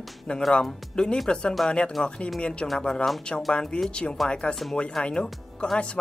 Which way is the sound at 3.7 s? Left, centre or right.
Left.